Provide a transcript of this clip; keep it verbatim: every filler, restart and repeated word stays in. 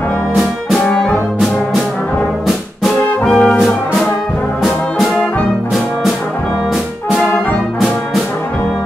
(no speech)